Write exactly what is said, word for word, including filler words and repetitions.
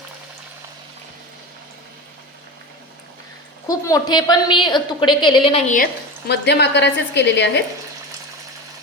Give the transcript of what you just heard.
खूप मोठे पण मी तुकडे केलेले नाही आहेत, मध्यम आकाराचेच केलेले आहेत.